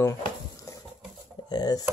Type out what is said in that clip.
Yes.